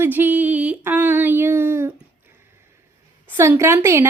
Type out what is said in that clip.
तुझी आय. संक्रांत येणार.